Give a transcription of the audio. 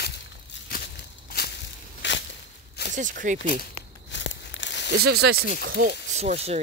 This is creepy. This looks like some cult sorcery.